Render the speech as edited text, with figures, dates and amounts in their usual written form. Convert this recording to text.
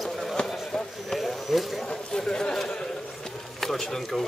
Touch and go.